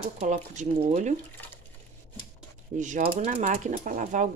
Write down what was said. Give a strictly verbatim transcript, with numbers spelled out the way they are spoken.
Coloco de molho e jogo na máquina pra lavar o